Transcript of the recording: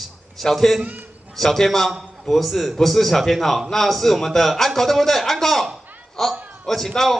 小天，小天吗？不是，不是小天哈，那是我们的 uncle 对不对？uncle，哦，我请到。